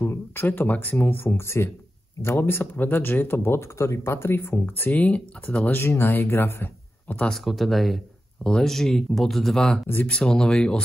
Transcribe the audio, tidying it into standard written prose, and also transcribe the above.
Čo je to maximum funkcie? Dalo by sa povedať, že je to bod, ktorý patrí funkcii a teda leží na jej grafe. Otázkou teda je, leží bod 2 z y-ovej